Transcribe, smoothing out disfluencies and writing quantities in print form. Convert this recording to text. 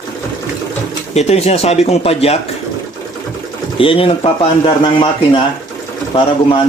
Ito yung sinasabi kong padjak. Yan yung nagpapaandar ng makina para gumana.